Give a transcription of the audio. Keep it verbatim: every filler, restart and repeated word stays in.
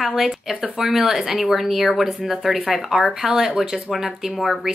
Palette. If the formula is anywhere near what is in the thirty-five R palette, which is one of the more recent